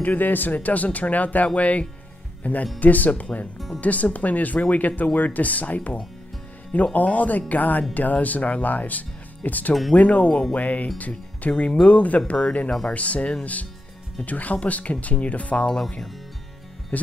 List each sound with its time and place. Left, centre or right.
0.0 s speech: left
3.5 s speech: centre
3.8 s speech: left
9.9 s speech: left
16.9 s speech: left